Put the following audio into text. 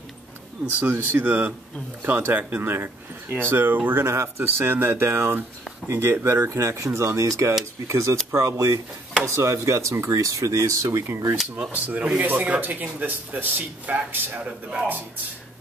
And so you see the contact in there. Yeah. So we're gonna have to sand that down and get better connections on these guys, because it's probably, also I've got some grease for these so we can grease them up so they don't What do you guys think about taking the seat backs out of the back seats?